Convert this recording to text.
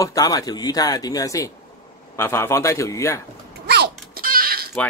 好，打埋條魚睇下點樣先。麻煩放低條魚啊！喂。喂。